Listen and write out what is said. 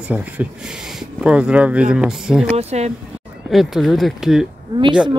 Selfie. Pozdrav, vidimo se. Vidimo se. Eto ljudeki, Mi smo